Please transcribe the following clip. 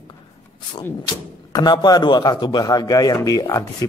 Kenapa dua kartu berharga yang diantisipasi?